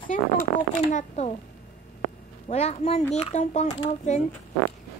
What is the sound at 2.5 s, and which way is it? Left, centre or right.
Speech, left.